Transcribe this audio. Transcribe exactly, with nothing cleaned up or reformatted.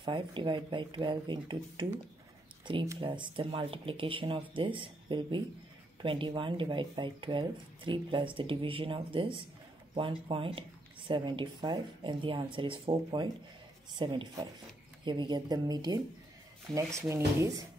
five divided by twelve into two, three plus the multiplication of this will be twenty-one divided by twelve, three plus the division of this one point seven five, and the answer is four point seven five. Here we get the median. Next we need is